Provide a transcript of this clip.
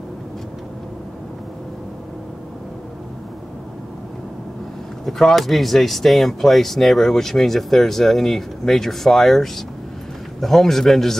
The Crosby is a stay-in-place neighborhood, which means if there's any major fires, the homes have been designed.